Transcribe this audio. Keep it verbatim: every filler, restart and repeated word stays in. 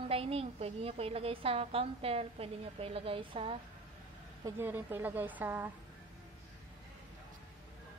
Dining. Pwede niyo po ilagay sa counter, pwede niyo po ilagay sa, pwede niyo rin po ilagay sa.